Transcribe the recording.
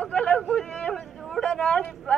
ఒకలకు ఏమి చూడరాని.